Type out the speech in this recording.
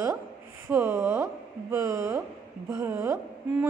फ, ब, भ, म.